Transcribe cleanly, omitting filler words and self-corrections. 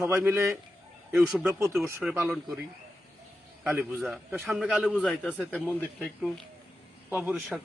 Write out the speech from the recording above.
সবাই মিলে এই উৎসবটা প্রতি বছরে পালন করি, কালী পূজা। তো সামনে কালী পূজা আইতেছে, তাই মন্দিরটা একটু অপরিষ্কার।